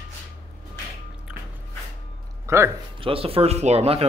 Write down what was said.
Okay, so that's the first floor. I'm not going